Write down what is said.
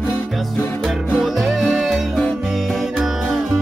que a su cuerpo le ilumina.